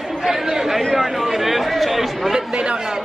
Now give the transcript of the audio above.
Hey, you already know who it is. Chase. They don't know.